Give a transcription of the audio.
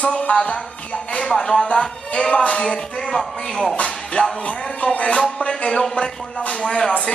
Adán y a Eva, no Adán, Eva y Esteban, mijo. La mujer con el hombre, el hombre con la mujer. Así.